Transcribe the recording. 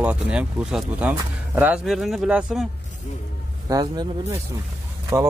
Holatini ham ko'rsatib o'tamiz. Razmerini bilasizmi? Razmerini bilmaysizmi?